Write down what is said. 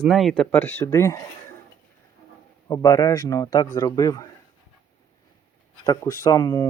З неї тепер сюди обережно отак зробив таку саму.